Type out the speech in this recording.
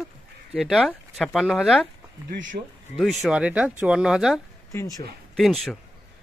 এটা 56,200 200, আর এটা 54,300। 300।